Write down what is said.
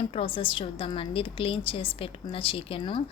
Process చూద్దామండి. ఇది clean చేసి పెట్టుకున్న చికెను.